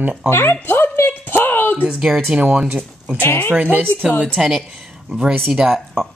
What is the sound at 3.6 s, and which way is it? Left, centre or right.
Speech, right.